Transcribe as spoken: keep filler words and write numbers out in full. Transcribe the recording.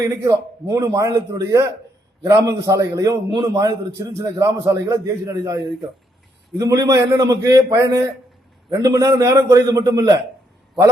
இணைக்கிறோம். மூணு மாநிலத்தினுடைய கிராம சாலைகளையும் மூணு மாநிலத்துடைய சின்ன சின்ன கிராம சாலைகளை தேசிய நெடுஞ்சாலை இணைக்கிறோம். இது மூலியமா என்ன நமக்கு பயனு? ரெண்டு மணி நேரம் நேரம் குறையுது மட்டும் இல்ல. பல.